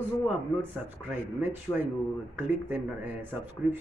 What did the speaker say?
Those who have not subscribed, make sure you click the subscription.